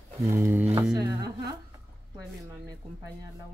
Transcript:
O sea, ajá. Fue mi mamá me acompaña a la.